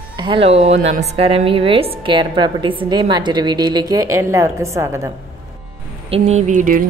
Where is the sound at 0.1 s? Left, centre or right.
Centre.